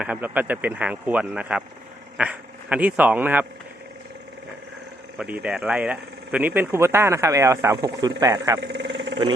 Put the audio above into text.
นะครับ แล้วก็จะเป็นหางพวนนะครับ อ่ะคันที่สองนะครับ พอดีแดดไล่แล้ว ตัวนี้เป็นคูโบต้านะครับ L 3608ครับ ตัวนี้